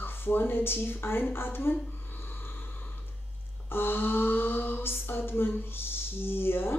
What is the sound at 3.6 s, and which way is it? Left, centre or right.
Speech, left.